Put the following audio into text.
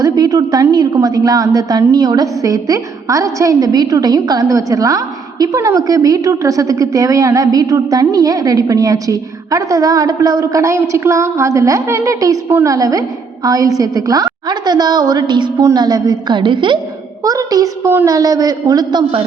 Beetroot தண்ணி இருக்கும் பார்த்தீங்களா, அந்த தண்ணியோட சேர்த்து அரைச்ச இந்த பீட்ரூட்டையும் கலந்து வச்சிடலாம். இப்போ நமக்கு பீட்ரூட் ரசத்துக்கு தேவையான பீட்ரூட் தண்ணியை ரெடி பண்ணியாச்சு. அடுத்ததாக அடுப்பில் ஒரு கடாயை வச்சுக்கலாம். அதில் 2 டீஸ்பூன் அளவு ஆயில் சேர்த்துக்கலாம். அடுத்ததாக 1 டீஸ்பூன் அளவு கடுகு, 1 டீஸ்பூன் அளவு உளுத்தம் பருப்பு.